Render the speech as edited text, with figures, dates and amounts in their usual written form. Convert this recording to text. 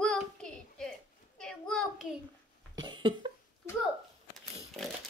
Working. Working. Look.